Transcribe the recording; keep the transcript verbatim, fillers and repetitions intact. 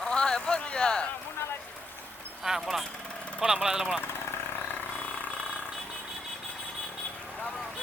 எப்போ வந்தீங்க? ஆ, போகலாம் போகலாம் போகலாம், இதில் போகலாம்.